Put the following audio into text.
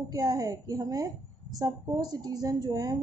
क्या है कि हमें सबको सिटीज़न जो है।